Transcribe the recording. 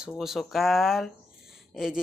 শুভ সকাল। এই যে।